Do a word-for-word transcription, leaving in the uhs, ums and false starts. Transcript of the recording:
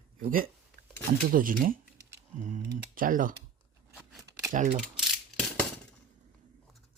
요게 안 뜯어지네. 음, 잘라, 잘라.